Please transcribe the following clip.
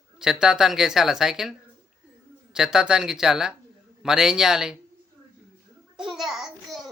చెత్తాతానికి వేసేయాలా cycle? చెత్తాతానికి ఇచ్చేయాలా? మరి ఏం చేయాలి?